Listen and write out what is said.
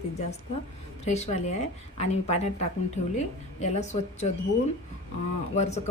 जास्त फ्रेशवाली आहे आणि मी पाण्यात टाकून ठेवली. याला स्वच्छ धुवून वरचं.